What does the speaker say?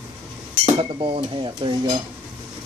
Cut the bowl in half. There you go.